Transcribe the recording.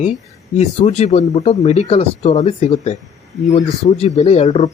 ಈ ಸೂಜಿ ಬಂದ್ಬಿಟ್ಟು ಮೆಡಿಕಲ್ ಸ್ಟೋರಲ್ಲಿ ಸಿಗುತ್ತೆ. ಈ ಒಂದು ಸೂಜಿ ಬೆಲೆ 2.